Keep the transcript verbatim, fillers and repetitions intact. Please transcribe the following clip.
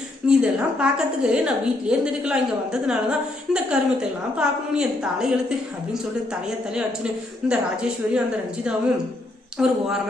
இதெல்லாம் பார்க்கறதுக்கு நான் வீட்லயே இருந்திருக்கலாம், இங்க வந்ததுனாலதான் இந்த கருமத்தை எல்லாம் பார்க்கணும்னு என் தலை எழுத்து அப்படின்னு சொல்லிட்டு தலைய தலைய அடிச்சுன்னு இந்த ராஜேஸ்வரியும் அந்த ரஞ்சிதாவும் ஒரு ஓரமா.